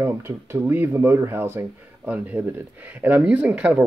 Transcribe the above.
to leave the motor housing uninhibited. And I'm using kind of a